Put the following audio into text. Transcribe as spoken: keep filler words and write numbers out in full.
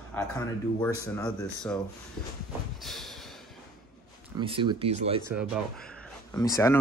I kinda do worse than others. So let me see what these lights are about. Let me see. I know.